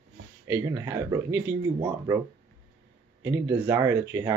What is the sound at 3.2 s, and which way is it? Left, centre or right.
Speech, centre.